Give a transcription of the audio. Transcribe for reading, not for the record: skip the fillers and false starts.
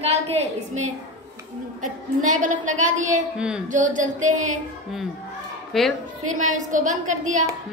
निकाल के इसमें नए बल्ब लगा दिए जो जलते हैं। फिर मैं इसको बंद कर दिया।